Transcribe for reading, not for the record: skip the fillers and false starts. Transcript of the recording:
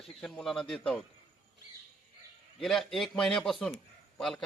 शिक्षण मुलांना देत आहोत. गेल्या एक महिन्यापासून पालकांनी.